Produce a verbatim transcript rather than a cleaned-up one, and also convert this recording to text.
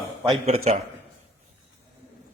வாய்ப்பு கிடைச்சா.